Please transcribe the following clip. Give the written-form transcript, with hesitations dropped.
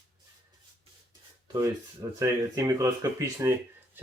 Тобто оці мікроскопічні.